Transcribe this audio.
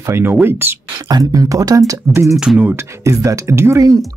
Final weight. An important thing to note is that during